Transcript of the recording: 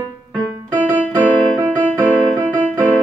(no speech)